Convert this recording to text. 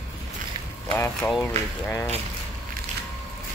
Glass all over the ground.